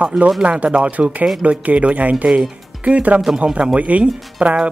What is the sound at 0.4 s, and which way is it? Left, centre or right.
Speech, right.